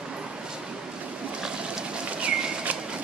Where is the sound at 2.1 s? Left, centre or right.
Right.